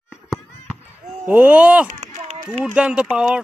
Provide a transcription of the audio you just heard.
ও দুর্দান্ত পাওয়ার।